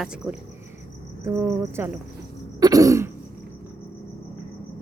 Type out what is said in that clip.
কাজ করি। তো চলো।